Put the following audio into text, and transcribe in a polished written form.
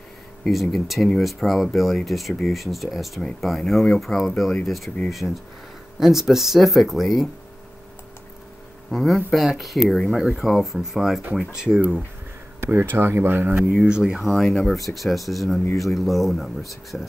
using continuous probability distributions to estimate binomial probability distributions. And specifically, when we went back here, you might recall from 5.2, we were talking about an unusually high number of successes and unusually low number of successes.